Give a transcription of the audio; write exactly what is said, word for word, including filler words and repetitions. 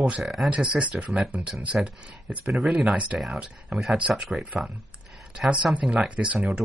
Daughter and her sister from Edmonton said, "It's been a really nice day out and we've had such great fun. To have something like this on your